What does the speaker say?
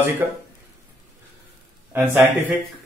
And scientific.